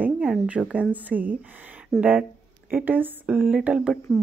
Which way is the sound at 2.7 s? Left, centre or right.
Right.